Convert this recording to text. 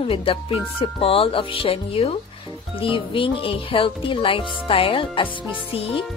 With the principle of Shenyu, living a healthy lifestyle as we see